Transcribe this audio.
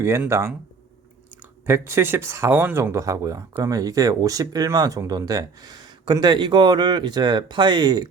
위엔당 174원 정도 하고요. 그러면 이게 51만 원 정도인데, 근데 이거를 이제 파이